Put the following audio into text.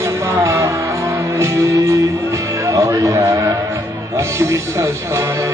Satisfied. Oh yeah, I keep you satisfied.